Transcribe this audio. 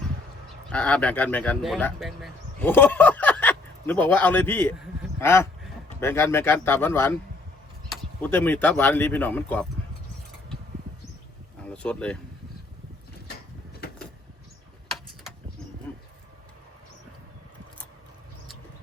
แบ่งกันแบ่งกันหมดละ แบ่งแบ่ง โอ้โห นึกบอกว่าเอาเลยพี่อ่ะแบ่งกันแบ่งกันตับหวานหวานๆกูเต็มมีตับหวานรีพี่น้องมันกรอบ เราสดเลย